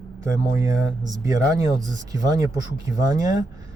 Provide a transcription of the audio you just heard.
Te moje zbieranie, odzyskiwanie, poszukiwanie.